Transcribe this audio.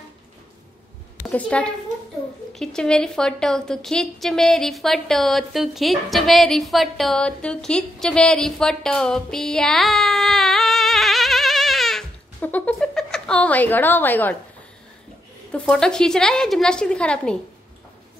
Okay start. खींच मेरी photo, तू खींच मेरी फोटो, तू खींच मेरी फोटो, तू खींच मेरी फोटो पिया। Oh my God, oh my God. तू फोटो खींच रहा है या जिम्नास्टिक दिखा रहा है अपनी?